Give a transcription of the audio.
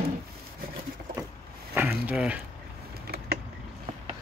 And